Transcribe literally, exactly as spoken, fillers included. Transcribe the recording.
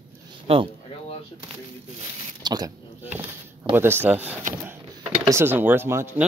Oh. I got a lot of shit to bring you. Okay. How about this stuff? This isn't worth much. No.